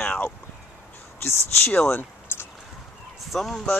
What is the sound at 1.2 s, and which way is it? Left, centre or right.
Speech, left.